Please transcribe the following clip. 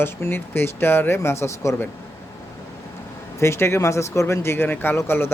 10 minute ফেসটারে massage করবেন। ফেসটাকে massage করবেন, যেখানে কালো কালো।